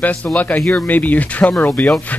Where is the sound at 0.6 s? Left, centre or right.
Left.